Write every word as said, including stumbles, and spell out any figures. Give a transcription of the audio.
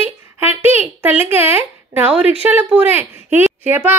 Aunty தள்ளுங்க, நான் ஒரு ரிக்ஷால போறேன். ஏப்பா.